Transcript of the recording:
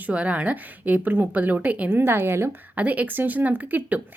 ഷുവറാണ്. April 30-ലോട്ട് എന്തായാലും അത് extension നമുക്ക് കിട്ടും.